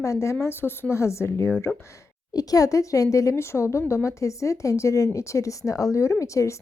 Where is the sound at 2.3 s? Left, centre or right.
Left.